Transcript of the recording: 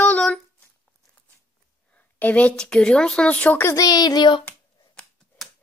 Olun. Evet, görüyor musunuz? Çok hızlı yayılıyor.